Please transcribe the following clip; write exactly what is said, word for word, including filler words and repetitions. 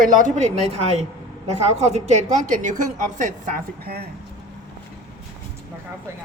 เป็นล้อที่ผลิตในไทยนะครับขอบ สิบเจ็ด กว้าง เจ็ด นิ้วครึ่ง ออฟเซ็ต สามสิบห้า นะครับสวยงาม